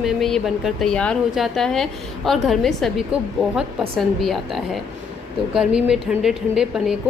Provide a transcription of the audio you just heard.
में ये बनकर तैयार हो जाता है और घर में सभी को बहुत पसंद भी आता है। तो गर्मी में ठंडे ठंडे पने को।